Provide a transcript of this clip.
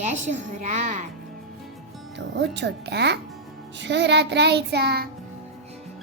शहरात. तो छोट्या शहरात राहायचा.